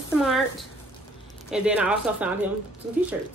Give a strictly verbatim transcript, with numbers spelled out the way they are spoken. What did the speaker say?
Smart. And then I also found him some t-shirts.